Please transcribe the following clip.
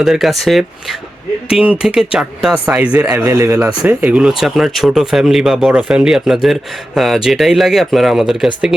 আমাদের কাছে 3 থেকে 4টা সাইজের অ্যাভেলেবেল আছে। এগুলো হচ্ছে আপনার ছোট ফ্যামিলি বা বড় ফ্যামিলি, আপনাদের যেটাই লাগে আপনারা আমাদের কাছ থেকে।